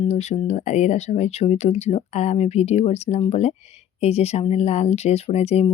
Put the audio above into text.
সুন্দর সুন্দর। আর এরা সবাই ছবি তুলছিল আর আমি ভিডিও করছিলাম বলে এই যে সামনে লাল ড্রেস পরে যে।